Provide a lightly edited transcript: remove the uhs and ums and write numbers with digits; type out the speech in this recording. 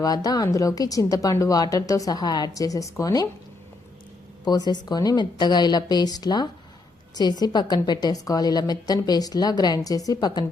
తర్వాత అందులోకి చింతపండు వాటర్తో సహా యాడ్ చేసేసుకొని పోసేసుకొని మెత్తగా ఇలా పేస్ట్లా చేసి పక్కన పెట్టేసుకోవాలి. ఇలా మెత్తని పేస్ట్లా గ్రైండ్ చేసి పక్కన.